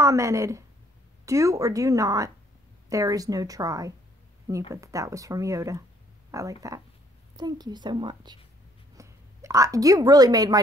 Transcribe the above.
Commented, do or do not, there is no try. And you put that that was from Yoda. I like that. Thank you so much. You really made my